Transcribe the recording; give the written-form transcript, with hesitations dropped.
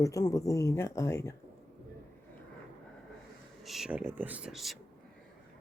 Bugün yine aynı. Şöyle göstereceğim.